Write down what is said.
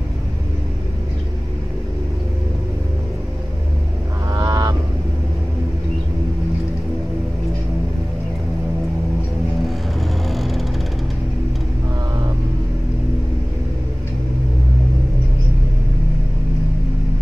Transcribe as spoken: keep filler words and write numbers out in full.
Um. Um.